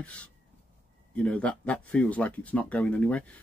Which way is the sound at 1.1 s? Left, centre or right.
Centre.